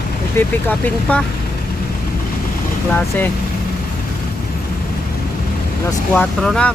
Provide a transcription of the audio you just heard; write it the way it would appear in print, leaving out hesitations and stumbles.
Ipipick upin pa. Ang klase. Alas 4 na.